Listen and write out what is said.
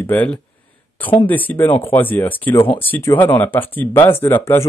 30 décibels en croisière, ce qui le situera dans la partie basse de la plage.